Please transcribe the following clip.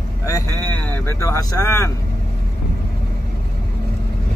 बेटो हसन।